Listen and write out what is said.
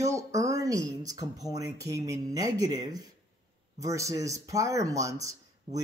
Earnings component came in negative versus prior months,